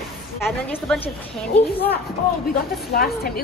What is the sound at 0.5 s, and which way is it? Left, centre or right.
Speech, centre.